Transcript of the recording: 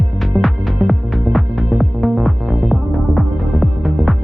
(no speech)